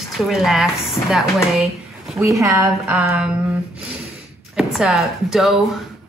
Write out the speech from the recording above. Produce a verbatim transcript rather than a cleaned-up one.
To relax. That way we have, um, it's a dough.